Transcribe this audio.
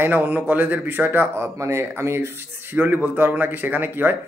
না অন্য কলেজের বিষয়টা মানে আমি শিওরলি বলতে পারবো না কি সেখানে কি হয়।